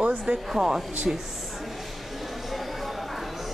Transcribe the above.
Os decotes.